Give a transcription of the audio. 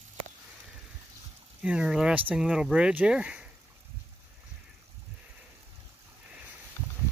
Interesting little bridge here.